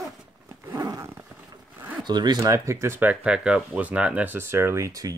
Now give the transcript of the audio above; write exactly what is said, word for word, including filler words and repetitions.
So the reason I picked this backpack up was not necessarily to